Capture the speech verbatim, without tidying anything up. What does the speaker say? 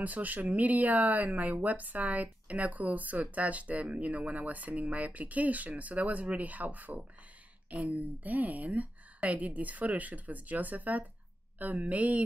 On social media and my website, and I could also attach them, you know, when I was sending my application. So that was really helpful. And then I did this photo shoot with Josephat. Amazing.